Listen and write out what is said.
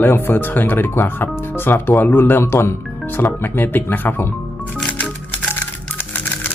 เริ่ม first turn กันเลยดีกว่าครับสำหรับตัวรุ่นเริ่มต้นสำหรับ Magnetic นะครับผม